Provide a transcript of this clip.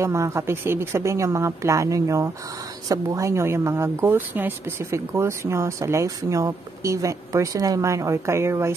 Mga kapiksi. Ibig sabihin, yung mga plano nyo sa buhay nyo, yung mga goals nyo, specific goals nyo sa life nyo, even personal man or career-wise.